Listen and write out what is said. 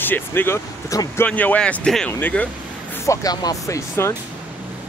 Shift, nigga, to come gun your ass down, nigga. Fuck out my face, son.